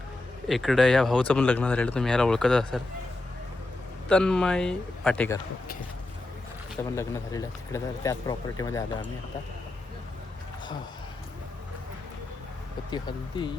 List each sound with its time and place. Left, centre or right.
0.4 s speech: centre
4.1 s speech: centre
6.9 s speech: centre
12.9 s speech: centre